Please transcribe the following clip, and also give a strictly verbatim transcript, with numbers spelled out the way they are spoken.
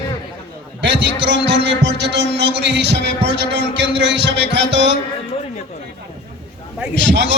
ব্যতিক্রম ধর্মী পর্যটন নগরী হিসাবে, পর্যটন কেন্দ্র হিসাবে খ্যাত সাগর।